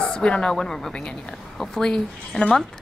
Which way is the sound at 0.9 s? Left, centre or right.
Left.